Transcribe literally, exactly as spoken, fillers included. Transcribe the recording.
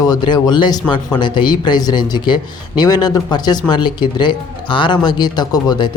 ಹೋದರೆ ಒಳ್ಳೆ ಸ್ಮಾರ್ಟ್ಫೋನ್ ಆಯಿತಾ. ಈ ಪ್ರೈಸ್ ರೇಂಜಿಗೆ ನೀವೇನಾದರೂ ಪರ್ಚೇಸ್ ಮಾಡಲಿಕ್ಕಿದ್ರೆ ಆರಾಮಾಗಿ ತಗೋಬೋದಾಯ್ತಾ.